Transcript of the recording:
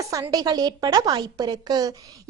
சண்டைகள் ஏற்பட வாய்ப்பு இருக்கு.